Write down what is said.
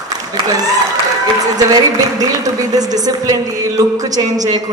Because it's a very big deal to be this disciplined, ఈ look change చేయకుండా.